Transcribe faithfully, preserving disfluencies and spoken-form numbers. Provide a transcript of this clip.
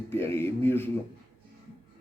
Імперії між.